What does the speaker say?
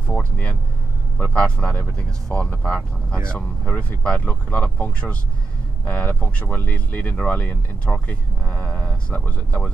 Fourth in the end. But apart from that, everything has fallen apart. I've had some horrific bad luck, a lot of punctures. The puncture will lead in the rally in Turkey, so that was it. That was.